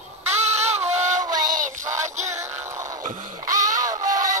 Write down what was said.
I will wait for you. I will.